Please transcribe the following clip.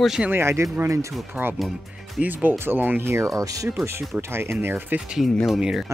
Fortunately, I did run into a problem. These bolts along here are super, super tight and they're 15 millimeter.